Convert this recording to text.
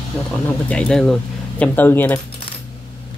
Nó không có chạy tới luôn. 140 nha nè.